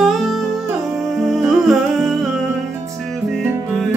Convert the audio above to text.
To be my.